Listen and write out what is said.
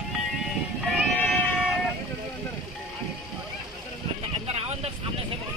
अंदर आओ, अंदर सामने से।